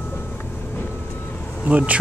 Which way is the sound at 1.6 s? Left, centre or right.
Right.